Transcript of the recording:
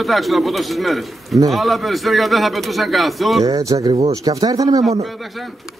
Πετάξουν από τόσες μέρες. Ναι. Άλλα περιστέρια δεν θα πετούσαν καθόλου. Έτσι ακριβώς. Και αυτά ήρθανε με μόνο. Πέταξαν.